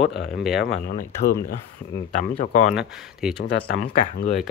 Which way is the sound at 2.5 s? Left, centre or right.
Left.